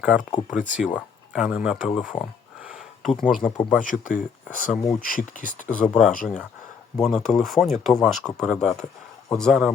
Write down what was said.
Картку приціла, а не на телефон. Тут можна побачити саму чіткість зображення, бо на телефоні то важко передати. От зараз.